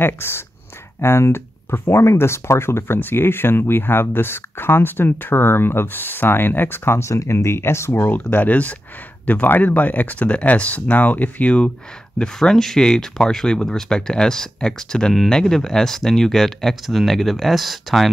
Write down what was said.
x. And performing this partial differentiation, we have this constant term of sine x constant in the s world, that is, divided by x to the s. Now, if you differentiate partially with respect to s, x to the negative s, then you get x to the negative s times